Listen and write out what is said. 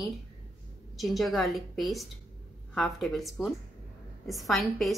Ginger garlic paste, half tablespoon. This fine paste.